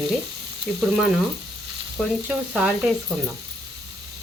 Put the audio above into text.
ఇప్పుడు మనం కొంచెం సాల్ట్ వేసుకుందాం.